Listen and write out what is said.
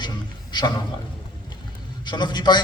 Szanowani. Szanowni Państwo,